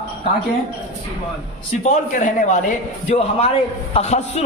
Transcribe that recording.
कहाँ के हैं? सुपौल के रहने वाले, जो हमारे अखस्सुल।